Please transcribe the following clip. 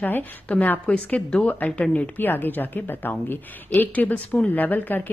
है तो मैं आपको इसके दो अल्टरनेट भी आगे जाके बताऊंगी। 1 टेबलस्पून लेवल करके।